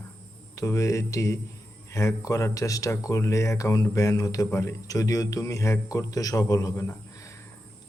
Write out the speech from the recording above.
তবে এটি হ্যাক করার চেষ্টা করলে অ্যাকাউন্ট ব্যান হতে পারে, যদিও তুমি হ্যাক করতে সফল হবে না।